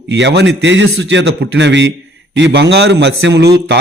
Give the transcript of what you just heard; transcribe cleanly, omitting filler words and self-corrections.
ఎవని తేజస్సు చేత పుట్టినవి? ఈ బంగారు మత్స్యములు.